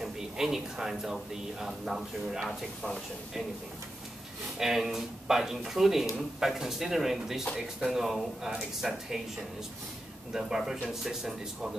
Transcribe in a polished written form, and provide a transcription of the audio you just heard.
Can be any kind of the nonperiodic function, anything. And by considering these external excitations, the vibration system is called